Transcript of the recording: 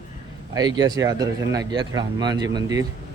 આવી ગયા છે આદર્શના ગેથળા હનુમાનજી મંદિર.